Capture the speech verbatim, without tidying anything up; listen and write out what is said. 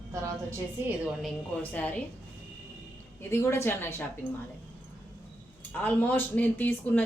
తర్వాత వచ్చేసి ఇదిగోండి ఇంకో శారీ. ఇది కూడా చెన్నై షాపింగ్ మాలే. ఆల్మోస్ట్ నేను తీసుకున్న.